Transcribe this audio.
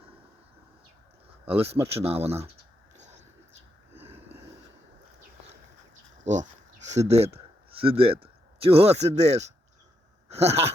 Але смачна вона. О, сидить, сидить. Чого сидиш? Ха-ха.